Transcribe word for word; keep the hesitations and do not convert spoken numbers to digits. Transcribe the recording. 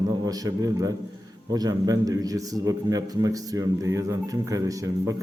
Ulaşabilirler. Hocam ben de ücretsiz bakım yaptırmak istiyorum diye yazan tüm kardeşlerim bakın.